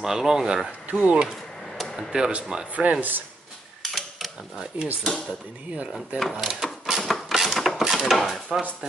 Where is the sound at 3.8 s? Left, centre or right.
Centre.